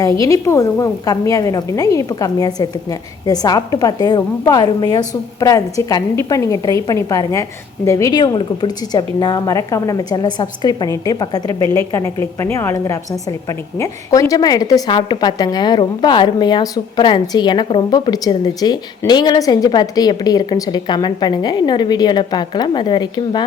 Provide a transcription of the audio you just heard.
இனிப்பு வந்து உங்களுக்கு கம்மியாக வேணும் அப்படின்னா இனிப்பு கம்மியாக சேர்த்துக்குங்க. இதை சாப்பிட்டு பார்த்தேன், ரொம்ப அருமையாக சூப்பராக இருந்துச்சு. கண்டிப்பாக நீங்கள் ட்ரை பண்ணி பாருங்கள். இந்த வீடியோ உங்களுக்கு பிடிச்சிச்சு அப்படின்னா மறக்காமல் நம்ம சேனலை சப்ஸ்கிரைப் பண்ணிவிட்டு பக்கத்தில் பெல் ஐக்கானை கிளிக் பண்ணி ஆளுங்கிற ஆப்ஷன் செலக்ட் பண்ணிக்கோங்க. கொஞ்சமாக எடுத்து சாப்பிட்டு பார்த்தேங்க, ரொம்ப அருமையாக சூப்பராக இருந்துச்சு. எனக்கு ரொம்ப பிடிச்சிருந்துச்சு. நீங்களும் செஞ்சு பார்த்துட்டு எப்படி இருக்குன்னு சொல்லி கமெண்ட் பண்ணுங்கள். இன்னொரு வீடியோவில் பார்க்கலாம். அது வரைக்கும்.